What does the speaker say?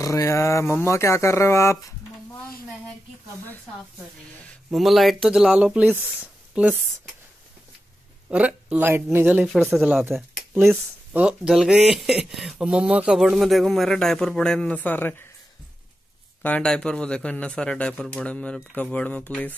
अरे यार मम्मा क्या कर रहे हो आप? मम्मा मेहर की कबर्ड साफ कर रही है। मम्मा लाइट तो जला लो प्लीज प्लीज। अरे लाइट नहीं जली, फिर से जलाते हैं प्लीज। ओ जल गई। और मम्मा कबर्ड में देखो मेरे डायपर पड़े इतने सारे। कहाँ डायपर, वो देखो इतने सारे डायपर पड़े मेरे कबर्ड में प्लीज।